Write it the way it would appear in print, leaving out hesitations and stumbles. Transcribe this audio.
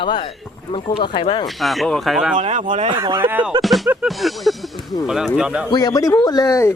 ว่ามันคบกับใครบ้าง คบกับใครบ้าง พอแล้วพอแล้วพอแล้ว พอแล้วยอมแล้ว กูยังไม่ได้พูดเลย